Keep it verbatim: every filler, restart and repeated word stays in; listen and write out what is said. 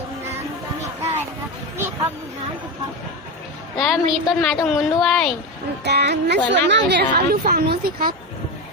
น้ำตรงนี้ได้นะคะนี่ครับดูน้ำสิครับ และมีต้นไม้ตรงนู้นด้วย มันกลางมันสวยมากเลยนะครับ ดูฝั่งนู้นสิครับ